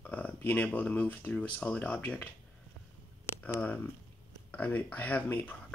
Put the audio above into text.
being able to move through a solid object. I have made progress.